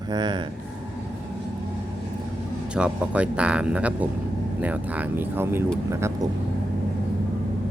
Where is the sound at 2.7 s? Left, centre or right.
Centre.